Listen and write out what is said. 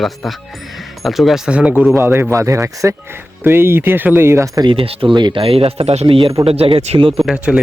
রাস্তা। আর চোখে আসতেছে না, গরু বাঁধে বাঁধে রাখছে। তো এই ইতিহাস হলো, এই রাস্তার ইতিহাস হলো এটা। এই রাস্তাটা আসলে এয়ারপোর্টের জায়গায় ছিল, তো এটা হচ্ছে।